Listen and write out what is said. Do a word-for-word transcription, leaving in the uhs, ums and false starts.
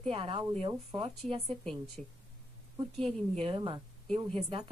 Hará o leão forte e a serpente. Porque ele me ama, eu o resgatarei.